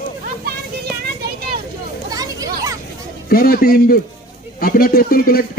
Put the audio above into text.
करा टीम अपना token collect.